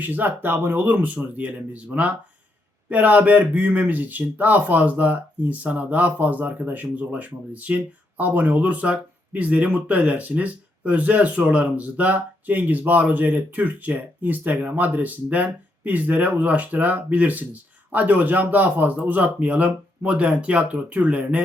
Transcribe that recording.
Hatta abone olur musunuz diyelim biz buna. Beraber büyümemiz için, daha fazla insana, daha fazla arkadaşımıza ulaşmamız için abone olursak bizleri mutlu edersiniz. Özel sorularımızı da Cengiz Bahar Hoca ile Türkçe Instagram adresinden bizlere ulaştırabilirsiniz. Hadi hocam, daha fazla uzatmayalım. Modern tiyatro türlerine.